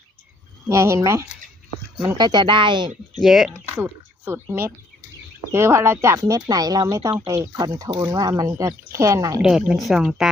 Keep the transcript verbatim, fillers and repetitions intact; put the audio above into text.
เนี่ยเห็นไหม มันก็จะได้ เยอะ สุดสุดเม็ด คือพอเราจับเม็ดไหนเราไม่ต้องไป control ว่ามันจะแค่ไหน แดดมันส่องตา